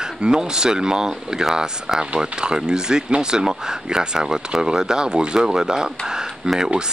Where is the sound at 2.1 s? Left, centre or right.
Right.